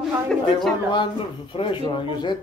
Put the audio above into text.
I want one fresh one. You said.